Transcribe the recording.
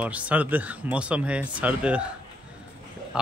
और सर्द मौसम है, सर्द।